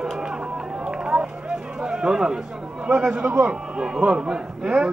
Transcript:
Ποιον άλλος; Που έχασε το γκολ. Το γκολ, ναι.